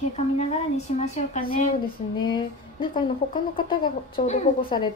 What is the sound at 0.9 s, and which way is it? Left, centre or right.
Speech, left.